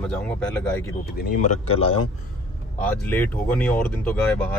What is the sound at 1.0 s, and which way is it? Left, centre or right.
Speech, left.